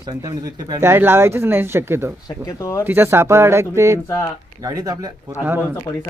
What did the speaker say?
संत म्हणजे इतके pad pad लावायचीच नाही शक्यतो. शक्यतो तिच्या सापा अडकते. तुमचा गाडीत आपल्या आजूबाजूचा परिसर.